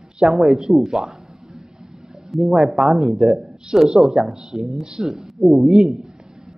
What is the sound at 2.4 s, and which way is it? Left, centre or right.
A woman's voice, centre.